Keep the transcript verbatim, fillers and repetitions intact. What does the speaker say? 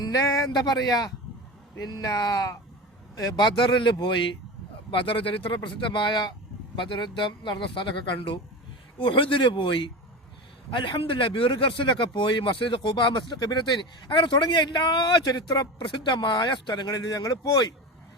പിന്നെ എന്താ പറയുക, പിന്നെ ബദറിൽ പോയി. ബദർ ചരിത്ര പ്രസിദ്ധമായ ബദർ യുദ്ധം നടന്ന സ്ഥലമൊക്കെ കണ്ടു. ഉഹുദിൽ പോയി, അൽഹംദുലില്ലാ ബീർഗർസിലൊക്കെ പോയി, മസ്ജിദ് ഖുബ, മസ്ജിദ് ഖിബ്ലത്തൈൻ, അങ്ങനെ തുടങ്ങിയ എല്ലാ ചരിത്ര പ്രസിദ്ധമായ സ്ഥലങ്ങളിലും ഞങ്ങൾ പോയി.